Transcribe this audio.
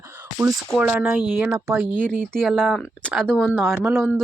ಉಳಿಸ್ಕೊಳ್ಳೋಣ. ಏನಪ್ಪ ಈ ರೀತಿ ಎಲ್ಲ ಅದು ಒಂದು ನಾರ್ಮಲ್ ಒಂದು.